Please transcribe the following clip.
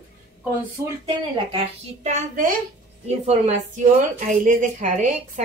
Consulten en la cajita de información, ahí les dejaré.